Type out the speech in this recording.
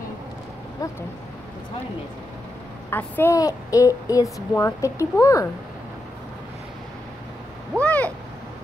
Nothing. What time is it? I said it is 1:51. What?